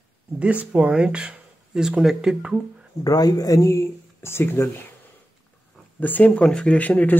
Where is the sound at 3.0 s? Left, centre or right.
Left.